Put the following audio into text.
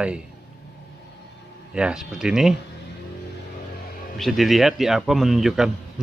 Ya, seperti ini. Bisa dilihat di AVO menunjukkan.